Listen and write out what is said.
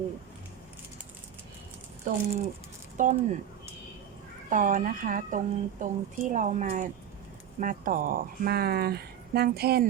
ตรงต้นตอนะคะ ตรงที่เรา มาต่อมานั่งแท่น